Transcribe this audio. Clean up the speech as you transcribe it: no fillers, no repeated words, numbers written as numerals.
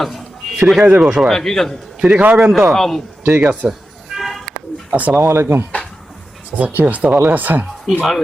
Free খাই যাবো সবাই? ঠিক আছে। ফ্রি খাওয়াবেন তো? খাওয়াবো। ঠিক আছে। আসসালামু আলাইকুম চাচা, কি অবস্থা, ভালো আছেন? ভালো।